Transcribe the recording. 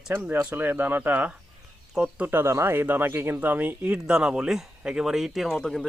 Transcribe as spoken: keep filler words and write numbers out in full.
যে আসলে দানাটা কতটা দানা, এই দানাকে কিন্তু আমি ইট দানা বলি, একেবারে ইটের মতো কিন্তু।